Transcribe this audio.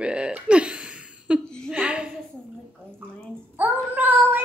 It. Now this is liquid mine. Oh no!